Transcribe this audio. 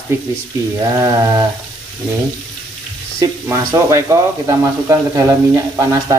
Crispy ya. Ini sip, masuk Pak Eko, kita masukkan ke dalam minyak panas.